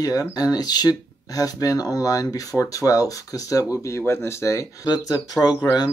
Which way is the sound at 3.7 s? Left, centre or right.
Left.